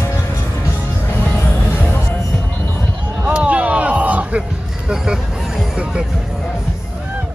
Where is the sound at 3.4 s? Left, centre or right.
Right.